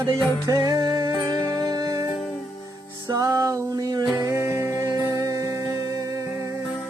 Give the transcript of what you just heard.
တယောက်တည်းစောင်းနေရဲ။